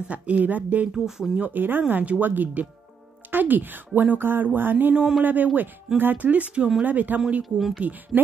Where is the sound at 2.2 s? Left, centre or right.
Right.